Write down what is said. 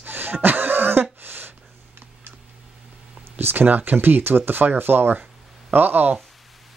Just cannot compete with the fire flower. Uh-oh.